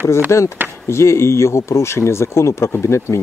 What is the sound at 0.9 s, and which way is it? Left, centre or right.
Speech, left.